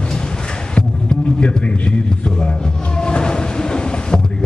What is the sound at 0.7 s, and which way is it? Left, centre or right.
Music, left.